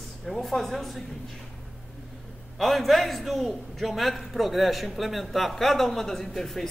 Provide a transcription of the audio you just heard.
Eu vou fazer o seguinte. Ao invés do Geometric Progression implementar cada uma das interfaces